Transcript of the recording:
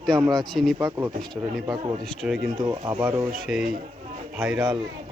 আমরা আছি নিপা ক্লথ স্টোরে। নিপা ক্লথ স্টোরে কিন্তু আবারও সেই ভাইরাল।